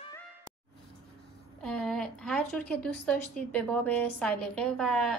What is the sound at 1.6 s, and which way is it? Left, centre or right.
A woman's voice, centre.